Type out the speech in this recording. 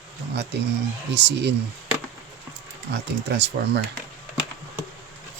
Ang ating AC in, ating transformer.